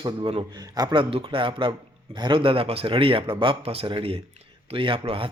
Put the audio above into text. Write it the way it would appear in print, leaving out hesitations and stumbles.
બનો. આપણા દુખડા આપણા ભૈરવ દાદા પાસે રડીએ, આપણા બાપ પાસે રડીએ તો એ આપણો હાથ.